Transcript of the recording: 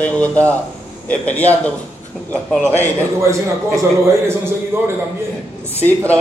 Tengo que estar peleando con los haters. Yo te voy a decir una cosa, los haters son seguidores también. Sí, pero